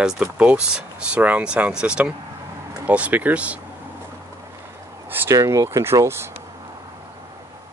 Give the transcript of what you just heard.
Has the Bose surround sound system, all speakers, steering wheel controls.